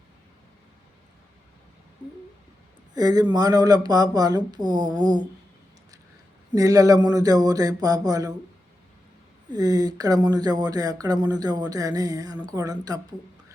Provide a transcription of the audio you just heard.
ఏది మానవుల పాపాలు పోవు. నీళ్ళలో మునిగితే పోతాయి పాపాలు, ఇక్కడ మునిగితే పోతాయి, అక్కడ మునిగితే పోతాయి అని అనుకోవడం తప్పు.